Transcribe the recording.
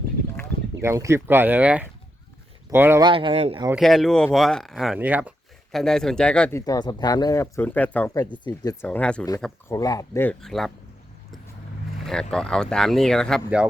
ทำคลิปก่อนใช่ไหม พอแล้วว่าแค่นั้นเอาแค่รู้ก็พอละนี่ครับท่านใดสนใจก็ติดต่อสอบถามได้ครับ 0828747250 นะครับโคราชเด้อครับ ก็เอาตามนี้กันนะครับเดี๋ยว